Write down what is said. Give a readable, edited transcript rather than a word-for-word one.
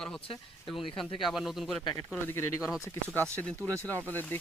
করা হচ্ছে এবং এখান থেকে আবার নতুন করে প্যাকেট করে ওইদিকে রেডি করা হচ্ছে। কিছু গাছ সেদিন তুলেছিলাম, আপনাদের।